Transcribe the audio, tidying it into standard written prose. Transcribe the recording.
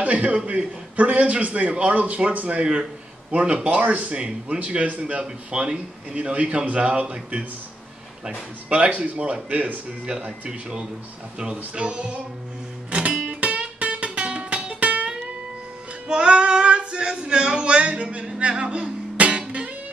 I think it would be pretty interesting if Arnold Schwarzenegger were in the bar scene. Wouldn't you guys think that would be funny? And you know, he comes out like this, like this. But actually he's more like this, because he's got like two shoulders after all the steroids. What says now? Wait a minute now.